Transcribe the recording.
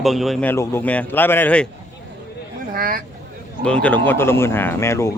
เบิ่งอยู่เว้ยแม่ลูกลูกแม่ไล่ไปไหนเลยเฮ้ย 15,000 เบิ่งจะหลงว่าตัวละ15,000แม่ลูก